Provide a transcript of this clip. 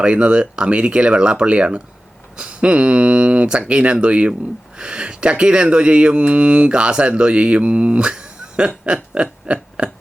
പറയുന്നത് അമേരിക്കയിലെ വെള്ളാപ്പള്ളിയാണ്. സക്കീന എന്തോ ചെയ്യും, ചക്കീന എന്തോ ചെയ്യും, കാസ എന്തോ ചെയ്യും.